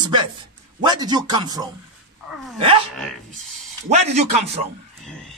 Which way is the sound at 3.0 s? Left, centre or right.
Centre.